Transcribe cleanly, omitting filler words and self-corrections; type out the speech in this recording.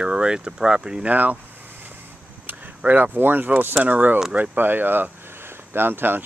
We're right at the property now. Right off Warrensville Center Road, right by downtown